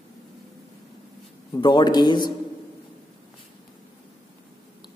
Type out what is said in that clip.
Broad gauge.